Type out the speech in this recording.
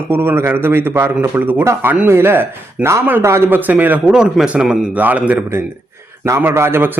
கூறுகின்ற கருத்தை வைத்து பார்க்கின்ற பொழுது கூட அண்மையில் நாமல் ராஜபக்ச மேல கூட ஒரு விமர்சனம் வந்தது ஆளும் தரப்பிலிருந்து. நாமல் ராஜபக்ச.